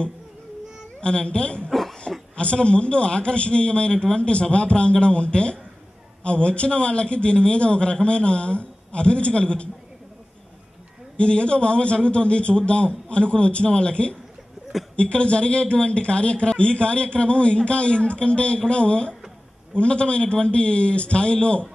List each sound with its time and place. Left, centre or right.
1.0 s a man's voice: left
1.7 s throat clearing: centre
2.3 s a man's voice: left
11.1 s a man's voice: left